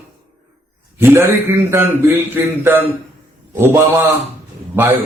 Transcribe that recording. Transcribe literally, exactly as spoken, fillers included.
Hillary Clinton, Bill Clinton, Obama.